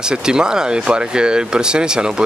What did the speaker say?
Settimana mi pare che le impressioni siano